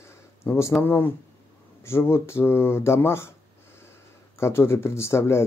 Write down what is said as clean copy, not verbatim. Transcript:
Но в основном живут в домах, которые предоставляют.